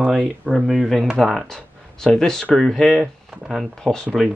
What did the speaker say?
By removing that. So this screw here, and possibly